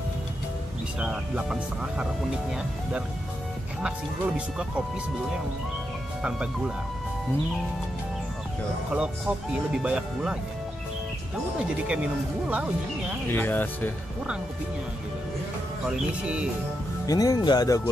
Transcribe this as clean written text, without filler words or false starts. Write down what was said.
Bisa 8,5 karena uniknya dan enak sih. Gue lebih suka kopi sebetulnya yang tanpa gula. Oke. Kalau kopi lebih banyak gulanya, ya udah jadi kayak minum gula ujungnya. Iya sih. Kurang kopinya gitu. Kalau ini sih Ini nggak ada gula.